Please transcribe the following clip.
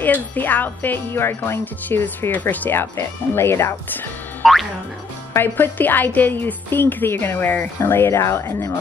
Is the outfit you are going to choose for your first day outfit and lay it out. I don't know. All right, put the idea you think that you're going to wear and lay it out, and then we'll